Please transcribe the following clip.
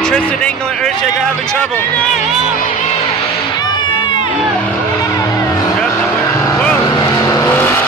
Tristan Engel and Earthshaker having trouble. Whoa.